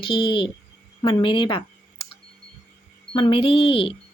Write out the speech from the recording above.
ที่มันไม่ได้แบบ มันไม่ได้